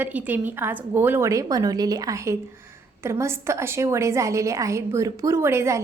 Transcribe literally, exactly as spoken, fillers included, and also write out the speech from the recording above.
तर इथे मी आज गोल वडे बनवलेले आहेत. तर मस्त असे वडे झालेले आहेत, भरपूर वडे झाले.